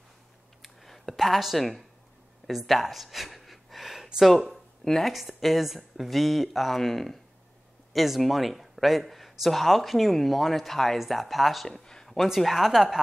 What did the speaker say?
The passion is that. So next is money, right? So how can you monetize that passion? Once you have that